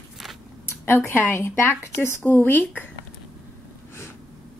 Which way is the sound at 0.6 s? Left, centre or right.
Left.